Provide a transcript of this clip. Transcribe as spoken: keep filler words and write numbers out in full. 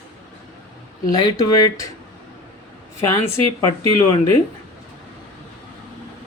Light weight fancy పట్టీలు అండి.